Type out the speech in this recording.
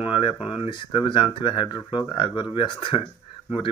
ଆପଣ ନିଶ୍ଚିତ ଭାବେ ଜାଣିଥିବେ ହାଇଡ୍ରୋଫ୍ଲକ୍ ଆଗରୁ ବି ଆସିଥାଏ। ମୁଁ।